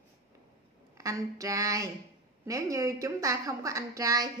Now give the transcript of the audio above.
Anh trai. Nếu như chúng ta không có anh trai.